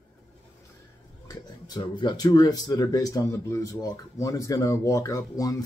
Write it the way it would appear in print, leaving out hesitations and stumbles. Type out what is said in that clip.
Okay, so we've got two riffs that are based on the blues walk. One is going to walk up one